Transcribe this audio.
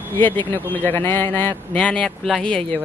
ये देखने को मिल जाएगा, नया नया खुला ही है ये।